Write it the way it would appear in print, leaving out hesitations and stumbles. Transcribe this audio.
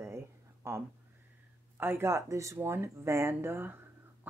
I got this one Vanda.